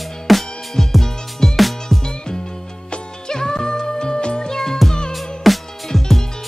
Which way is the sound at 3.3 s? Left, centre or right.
Left.